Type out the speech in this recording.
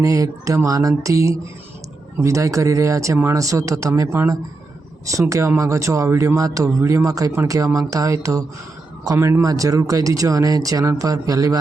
એકદમ આનંદથી વિદાય કરી રહ્યા છે માણસો. તો તમે પણ શું કહેવા માગો છો આ વિડીયોમાં? તો વિડીયોમાં કંઈ પણ કહેવા માંગતા હોય તો કોમેન્ટમાં જરૂર કહી દીજો અને ચેનલ પર પહેલી વાર.